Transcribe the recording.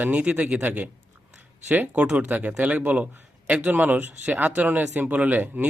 নীতিতে কি থাকে? সে কঠোর থাকে। তাহলে বলো, একজন মানুষ সে আচরণে সিম্পল হলে।